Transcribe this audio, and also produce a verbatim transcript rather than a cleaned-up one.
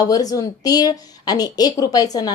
आवर्जून तीळ आणि एक रुपयाचं.